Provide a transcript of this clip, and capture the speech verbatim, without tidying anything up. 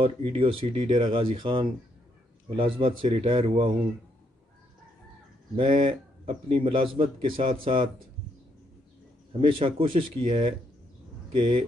E D O C D Dera Ghazi Khan मुलाज़मत से retire हुआ हूँ। मैं अपनी मुलाज़मत के साथ साथ हमेशा कोशिश की है कि।